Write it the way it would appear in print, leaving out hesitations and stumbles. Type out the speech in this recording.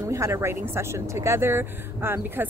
We had a writing session together because